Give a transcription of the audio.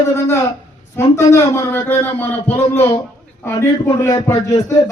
విధంగా సొంతంగా మనం ఎక్కడైనా మన పొలంలో నీటి కుంటలు ఏర్పాటు చేస్తే.